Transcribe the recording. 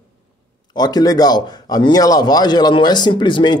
Ó que legal, a minha lavagem ela não é simplesmente